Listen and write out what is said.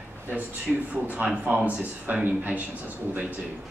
There's two full-time pharmacists phoning patients, that's all they do.